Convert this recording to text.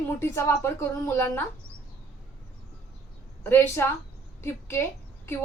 मुठीचा वापर करून मुलांना रेषा, ठिपके किंवा